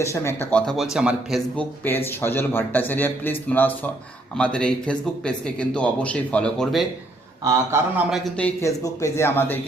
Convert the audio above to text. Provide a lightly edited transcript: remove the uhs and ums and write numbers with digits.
আমি একটা কথা বলছি, আমার Facebook page Sajal Bhattacharya, please তোমরা আমাদের এই ফেসবুক পেজকে কিন্তু অবশ্যই ফলো করবে, কারণ আমরা কিন্তু এই ফেসবুক পেজে আমাদের।